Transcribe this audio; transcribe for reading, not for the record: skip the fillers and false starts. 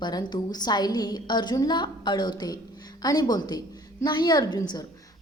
परंतु सायली अर्जुनला अडवते आणि बोलते, नाही अर्जुन सर.